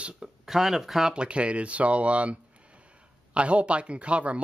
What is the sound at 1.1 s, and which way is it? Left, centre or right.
Speech, right.